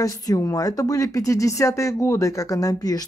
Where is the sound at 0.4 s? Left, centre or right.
Left.